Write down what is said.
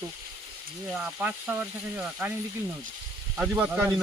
हे 5-6 वर्षाखाली काणी देखील नव्हती. अजिबात काणी.